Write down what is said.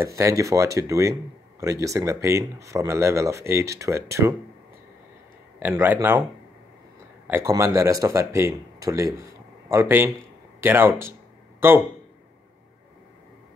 I thank you for what you're doing, reducing the pain from a level of 8 to a 2. And right now, I command the rest of that pain to leave. All pain, get out. Go!